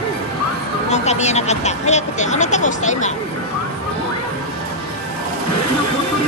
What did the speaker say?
なんか見えなかった。早くて。あなたがした今。